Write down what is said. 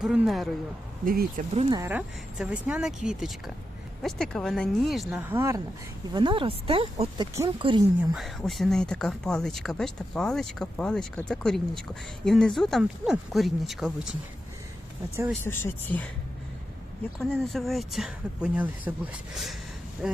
Брунерою. Дивіться, брунера — це весняна квіточка. Бачите, яка вона ніжна, гарна. І вона росте от таким корінням. Ось у неї така паличка, бачите, паличка, паличка, це коріннячко. І внизу там, ну, коріннячко обичні. А це ось ще ці. Як вони називаються? Ви поняли, забулась.